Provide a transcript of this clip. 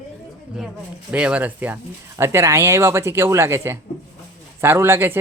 2 વર્ષ થયા. અત્યારે અહીંયા આવ્યા પછી કેવું લાગે છે? સારું લાગે છે?